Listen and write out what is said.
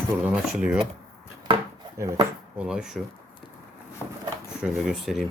Şuradan açılıyor. Evet, olay şu. Şöyle göstereyim.